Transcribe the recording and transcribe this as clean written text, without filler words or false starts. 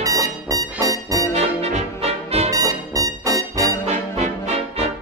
(no speech)